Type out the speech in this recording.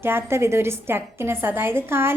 പറ്റാത്ത വിധം ഒരു സ്റ്റക്നെസ്, അതായത് കാല്.